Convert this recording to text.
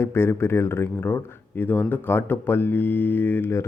Peripheral ring road. இது வந்து காட்டுப்பள்ளியிலிருந்து.